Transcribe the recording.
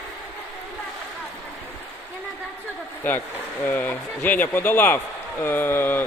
Мне надо отсюда. Так, Женя подолав.